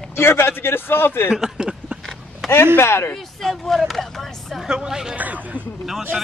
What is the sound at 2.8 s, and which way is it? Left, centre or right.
Speech, left.